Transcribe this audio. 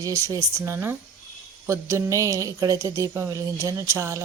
చేసి వేస్తున్నాను. పొద్దున్నే ఇక్కడైతే దీపం వెలిగించాను. చాలా.